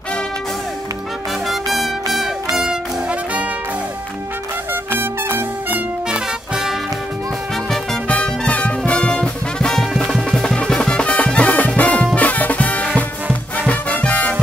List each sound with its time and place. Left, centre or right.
1.5 s music: centre
4.9 s music: right
6.0 s music: centre
8.1 s music: centre